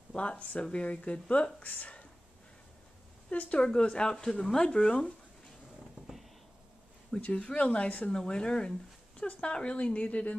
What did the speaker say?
Lots of very good books. This door goes out to the mudroom, which is real nice in the winter and just not really needed in